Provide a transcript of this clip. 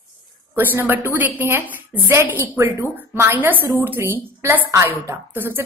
Question number 2 देखते हैं, z equal to -√3 plus iota. तो सबसे